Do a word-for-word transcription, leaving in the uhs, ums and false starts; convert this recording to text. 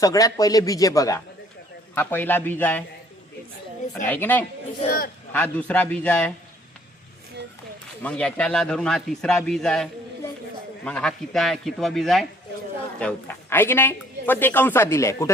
सगळ्यात पहिले बीजे बघा. हा पहिला बीज आहे, अरे आहे की नाही? हा दुसरा बीज आहे. मग याच्याला धरून हा तिसरा बीज आहे. मग हा किती आहे? कितवा बीज आहे? चौथा आहे की नाही? पण ते कंसात दिलंय कुठं?